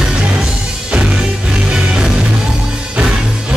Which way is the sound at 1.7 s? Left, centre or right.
Right.